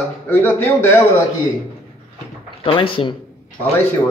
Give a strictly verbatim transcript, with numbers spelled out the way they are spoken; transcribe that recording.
Eu ainda tenho dela aqui. Tá lá em cima. Tá lá em cima.